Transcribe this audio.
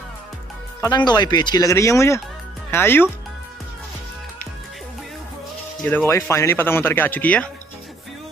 पतंग तो भाई पेच की लग रही है मुझे। है यू? ये देखो भाई फाइनली पतंग उतर के आ चुकी है।